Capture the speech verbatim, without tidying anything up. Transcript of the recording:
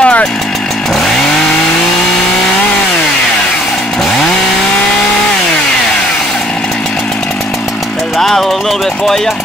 Let it idle a little bit for you.